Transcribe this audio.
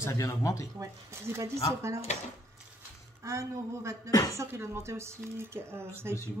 Ça a bien augmenté. Ouais. Je vous ai pas dit, c'est pas là aussi. 1,29 €. Je suis sûre qu'il a augmenté aussi. Ça équivaut.